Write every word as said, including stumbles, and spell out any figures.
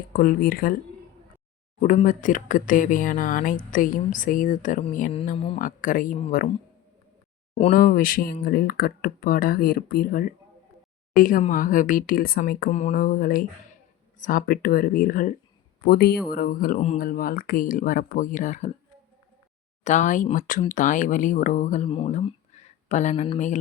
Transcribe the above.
கொள்வீர்கள். குடும்பத்திற்கு தேவையான அனைத்தையும் செய்து தரும் எண்ணமும் அக்கறையும் வரும். உணவு விஷயங்களில் கட்டுப்பாடாக இருப்பீர்கள். அதிகமாக வீட்டில் சமைக்கும் உணவுகளை சாப்பிட்டு வருவீர்கள். புதிய உறவுகள் உங்கள் வாழ்க்கையில் வரப்போகிறார்கள். தாய் மற்றும் தாய் வழி உறவுகள் மூலம் பல நன்மைகள்.